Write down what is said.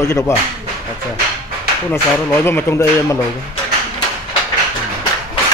ꯂꯣꯏꯒꯗꯧꯕ? ꯑꯠꯆꯥ꯫ ꯊꯨꯅ ꯆꯥꯔꯣ, ꯂꯣꯏꯕ ꯃꯇꯨꯡꯗ ꯑꯩ ꯑꯃ ꯂꯧꯒꯦ꯫